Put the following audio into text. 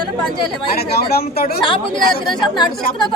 బంద్ చేయలేము. షాప్ ఉంది కదా, కిరాణా షాప్ నడిపించుకున్న.